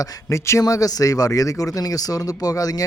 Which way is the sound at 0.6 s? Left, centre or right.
Left.